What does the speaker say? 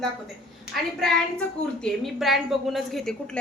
दाखवते. आणि ब्रँडचं कुर्ती आहे, मी ब्रँड बघूनच घेते कुठल्या.